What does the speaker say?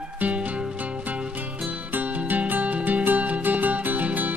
(no speech)